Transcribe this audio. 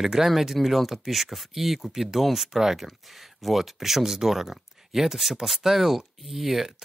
Телеграме 1 миллион подписчиков и купить дом в Праге. Вот, причем задорого. Я это все поставил, и